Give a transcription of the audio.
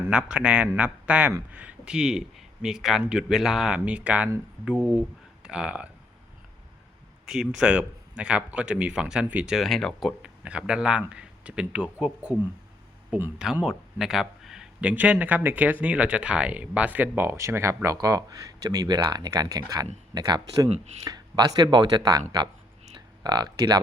นับคะแนนนับแต้มที่มีการหยุดเวลา มีการดู ทีมเสิร์ฟนะครับ ก็จะมีฟังก์ชันฟีเจอร์ให้เรากดนะครับ ด้านล่างจะเป็นตัวควบคุม ปุ่มทั้งหมดนะครับ อย่างเช่นนะครับในเคสนี้เราจะถ่ายบาสเกตบอลใช่ไหมครับ เราก็จะมีเวลาในการแข่งขันนะครับ ซึ่ง บาสเกตบอลจะต่างกับ กีฬา